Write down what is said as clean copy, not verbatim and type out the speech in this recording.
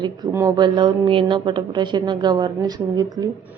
Mobile लावून मी ना पटापट अशी ना गवार निसून घेतली.